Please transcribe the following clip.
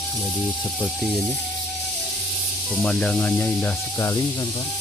Jadi seperti ini pemandangannya, indah sekali kan kawan.